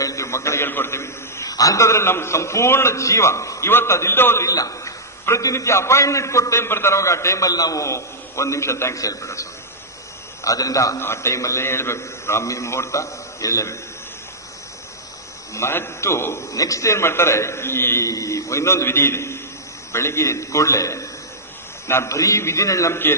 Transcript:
ಹೇಳ್ತೀವಿ, ಮಕ್ಕಳಿಗೆ ಹೇಳ್ಕೊಡ್ತೀವಿ. ಅಂತಂದ್ರೆ ನಮ್ಮ ಸಂಪೂರ್ಣ ಜೀವ ಇವತ್ತು ಅದಿಲ್ಲದೆ ಹೋದ್ರೆ ಇಲ್ಲ. ಪ್ರತಿನಿತ್ಯ ಅಪಾಯಿಂಟ್ಮೆಂಟ್ ಕೊಟ್ಟು ಟೈಮ್ ಬರ್ತಾರೆ, ಅವಾಗ ಆ ಟೈಮಲ್ಲಿ ನಾವು ಒಂದ್ ನಿಮಿಷ thanks ಹೇಳ್ಬೇಡ ಸ್ವಾಮಿ. ಆದ್ರಿಂದ ಆ ಟೈಮಲ್ಲೇ ಹೇಳ್ಬೇಕು, ಬ್ರಾಹ್ಮಿ ಮುಹೂರ್ತ ಹೇಳಲೇಬೇಕು. ಮತ್ತು ನೆಕ್ಸ್ಟ್ ಏನ್ ಮಾಡ್ತಾರೆ, ಈ ಇನ್ನೊಂದು ವಿಧಿ ಇದೆ. ಬೆಳಿಗ್ಗೆ ಎದ್ಕೊಳ್ಳೆ ನಾನು ಬರೀ ವಿಧಿನಲ್ಲಿ ನಂಬಿಕೆ.